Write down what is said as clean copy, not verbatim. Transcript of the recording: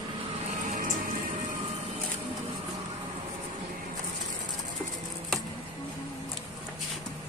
(no speech)